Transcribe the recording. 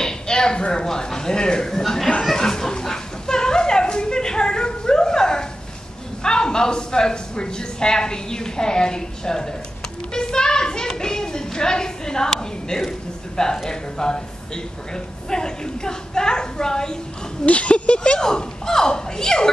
Everyone knew. But I never even heard a rumor. Oh, most folks were just happy you had each other. Besides him being the druggist and all, he knew just about everybody's secret. Well, you got that right. Oh, you were